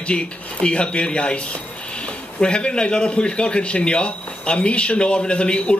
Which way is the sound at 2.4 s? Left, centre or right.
Centre.